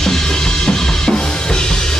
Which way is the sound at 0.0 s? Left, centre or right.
Centre.